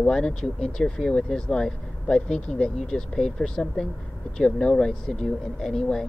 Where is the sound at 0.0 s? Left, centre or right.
Centre.